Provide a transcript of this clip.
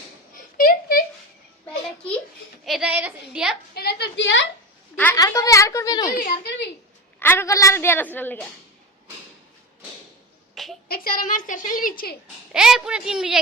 এটা কি? এটা এটা ডিয়ার। এটা তো ডিয়ার। আর করবি, আর করবি? আর করবি? আর করলে আর ডিয়ার আছে লেগা। এক সারা মারছে, ফেল দিচ্ছে। এই পুরো টিন ভিজে।